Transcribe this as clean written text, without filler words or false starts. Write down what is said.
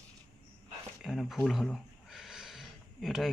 এখানে ভুল হলো, এটা।